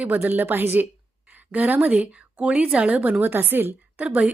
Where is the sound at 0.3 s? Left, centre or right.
Right.